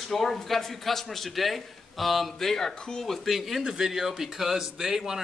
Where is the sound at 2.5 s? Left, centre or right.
Centre.